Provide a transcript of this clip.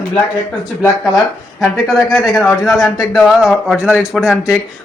Black, একটা হচ্ছে black colour. হ্যান্ডটেকটা দেখায়, দেখেন, original hand tag দেওয়া, original export hand tag.